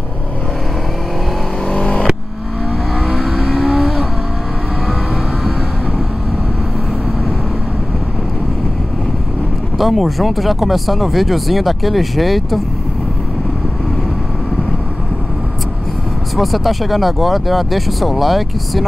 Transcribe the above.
Tamo junto, já começando o videozinho daquele jeito. Se você tá chegando agora, deixa o seu like. Se